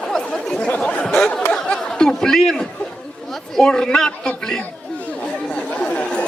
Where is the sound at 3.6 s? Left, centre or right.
Centre.